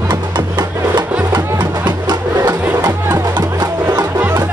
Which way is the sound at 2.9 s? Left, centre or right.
Right.